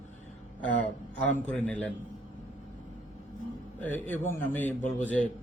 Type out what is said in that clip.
আরাম করে নিলেন। এবং আমি বলবো যে